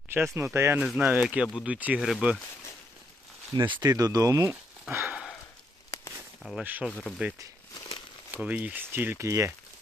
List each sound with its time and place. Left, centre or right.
0.1 s speech: right
0.8 s speech: centre
1.0 s speech: centre
2.0 s speech: centre
3.5 s speech: right
3.8 s speech: right
4.9 s sniff: right
6.6 s speech: right
7.7 s crumpling: left
8.3 s speech: centre
9.2 s speech: right